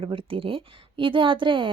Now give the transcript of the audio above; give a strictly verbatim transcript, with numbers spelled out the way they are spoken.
ಮಾಡಿಬಿಡ್ತೀರಿ. ಇದಾದರೆ.